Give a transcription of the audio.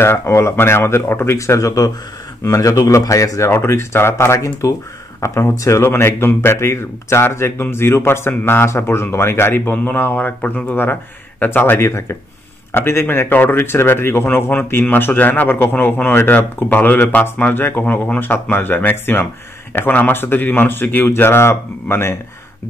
মানে আমাদের অটোরিকশার যতগুলো ভাই আছে যারা অটোরিকশা চালায়, তারা কিন্তু আপনার হচ্ছে হলো মানে একদম ব্যাটারির চার্জ একদম 0% না আসা পর্যন্ত, মানে গাড়ি বন্ধ না হওয়ার আগ পর্যন্ত তারা এটা চালাই দিয়ে থাকে। আপনি দেখবেন একটা অটোরিকশার ব্যাটারি কখনো কখনো 3 মাসও যায় না, আবার কখনো কখনো এটা খুব ভালো হলে 5 মাস যায়, কখনো কখনো 7 মাস যায় ম্যাক্সিমাম। এখন আমার সাথে যদি মানুষের কেউ যারা মানে